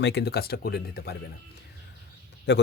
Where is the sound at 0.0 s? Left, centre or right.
Left.